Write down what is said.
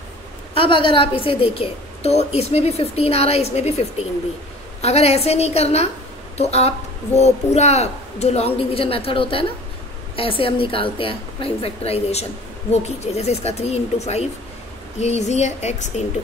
अब अगर आप इसे देखें तो इसमें भी 15 आ रहा है, इसमें भी 15 भी। अगर ऐसे नहीं करना तो आप वो पूरा जो long division method होता है ना, ऐसे हम निकालते हैं प्राइम फैक्टराइजेशन, वो कीजिए। जैसे इसका 3 × 5, ये इजी है, x into.